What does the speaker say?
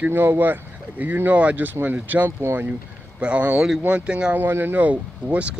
You know what? You know I just want to jump on you, but only one thing I want to know, what's